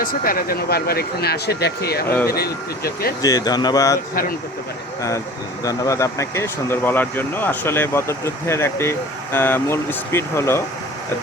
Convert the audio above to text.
আছে, তারা যেন বারবার এখানে আসে, দেখে আমাদের এই ঐতিহ্যকে জি, ধন্যবাদ। ধারণ করতে পারে। ধন্যবাদ আপনাকে সুন্দর বলার জন্য। আসলে বদর যুদ্ধের একটি মূল স্পিড হলো।